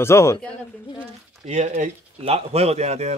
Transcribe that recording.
Los ojos. Y el juego tiene.